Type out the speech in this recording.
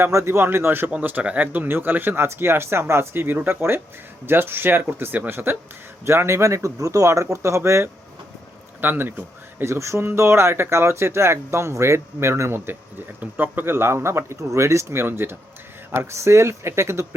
আমরা দিব অনলি 950 টাকা। একদম নিউ কালেকশন আজকে আসছে, আমরা আজকে ভিডিওটা করে জাস্ট শেয়ার করতেছি আপনার সাথে। যারা নেবেন একটু দ্রুত অর্ডার করতে হবে। টান দেন একটু। এই যে খুব সুন্দর আরেকটা কালার হচ্ছে, এটা একদম রেড মেরুনের মধ্যে, এই যে একদম টকটকে লাল না, বাট একটু রেডিস্ট মেরুন যেটা। আর সেলফ একটা কিন্তু।